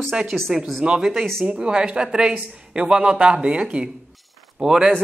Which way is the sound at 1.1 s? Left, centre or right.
Centre.